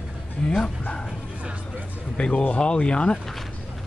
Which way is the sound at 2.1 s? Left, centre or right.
Left.